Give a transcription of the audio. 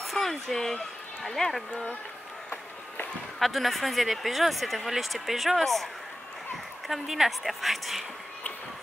Frunze, aleargă, adună frunze de pe jos, se tăvălește pe jos. Cam din astea face.